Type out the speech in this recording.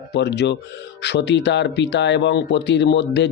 তাৎপর্য, সতী তার পিতা এবং পতির মধ্যে।